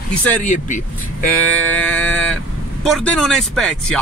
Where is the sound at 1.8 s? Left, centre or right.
Centre.